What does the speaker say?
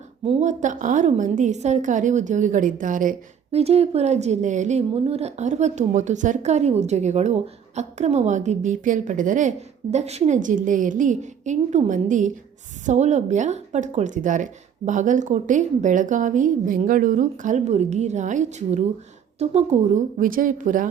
36 ಮಂದಿ ಸರ್ಕಾರಿ ಉದ್ಯೋಗಿಗಳಿದ್ದಾರೆ. ವಿಜಯಪುರ ಜಿಲ್ಲೆಯಲ್ಲಿ 369 ಸರ್ಕಾರಿ ಉದ್ಯೋಗಿಗಳು ಅಕ್ರಮವಾಗಿ ಬಿಪಿಎಲ್ ಪಡೆದರೆ, ದಕ್ಷಿಣ ಜಿಲ್ಲೆಯಲ್ಲಿ 8 ಮಂದಿ ಸೌಲಭ್ಯ ಪಡ್ಕೊಳ್ತಿದ್ದಾರೆ. ಬಾಗಲಕೋಟೆ, ಬೆಳಗಾವಿ, ಬೆಂಗಳೂರು, ಕಲಬುರಗಿ, ರಾಯಚೂರು, ತುಮಕೂರು, ವಿಜಯಪುರ.